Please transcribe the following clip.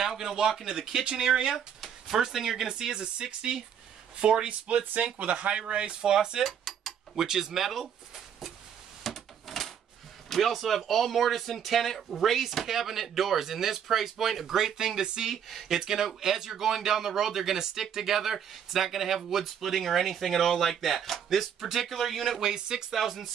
Now I'm going to walk into the kitchen area. First thing you're going to see is a 60/40 split sink with a high-rise faucet, which is metal. We also have all mortise and tenon raised cabinet doors. In this price point, a great thing to see. It's gonna, as you're going down the road, they're gonna stick together. It's not gonna have wood splitting or anything at all like that. This particular unit weighs 6,000.